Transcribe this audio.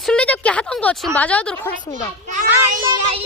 술래잡기 하던 거 지금 마저 하도록 하겠습니다.